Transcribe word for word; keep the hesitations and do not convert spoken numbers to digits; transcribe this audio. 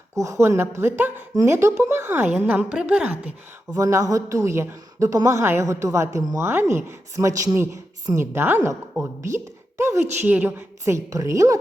Кухонна плита не допомагає нам прибирати. Вона готує, допомагає готувати мамі смачний сніданок, обід та вечерю. Цей прилад.